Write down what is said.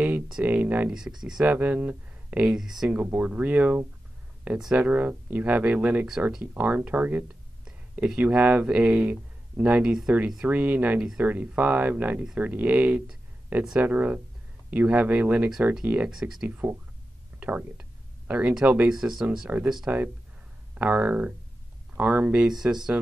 A 9067, a single board Rio, etc., you have a LinuxRT ARM target. If you have a 9033, 9035, 9038, etc., you have a LinuxRT x64 target. Our Intel-based systems are this type. Our ARM-based systems